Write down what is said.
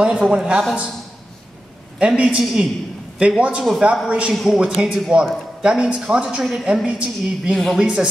Plan for when it happens? MBTE. They want to evaporation cool with tainted water. That means concentrated MBTE being released as